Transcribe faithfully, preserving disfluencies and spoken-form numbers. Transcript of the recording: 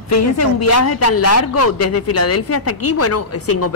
Fíjense, un viaje tan largo desde Filadelfia hasta aquí, bueno, sin